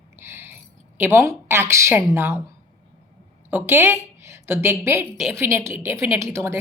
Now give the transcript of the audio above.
এবং অ্যাকশন নাও। ওকে, তো দেখবে ডেফিনেটলি ডেফিনেটলি তোমাদের।